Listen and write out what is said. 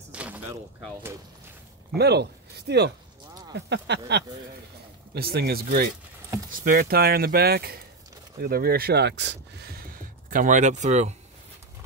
This is a metal cowl hood. Metal, steel. Wow. Very, very hard to find. This thing is great. Spare tire in the back. Look at the rear shocks. Come right up through.